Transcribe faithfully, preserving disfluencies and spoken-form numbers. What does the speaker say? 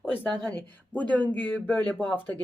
O yüzden hani bu döngüyü böyle bu hafta.